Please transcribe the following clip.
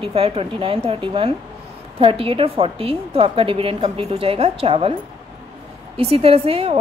25, 29, 31, 38 और 40, तो आपका डिविडेंड कंप्लीट हो जाएगा चावल। इसी तरह से।